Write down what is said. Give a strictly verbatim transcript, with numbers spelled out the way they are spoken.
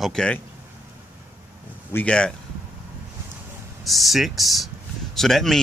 Okay. We got six. So that means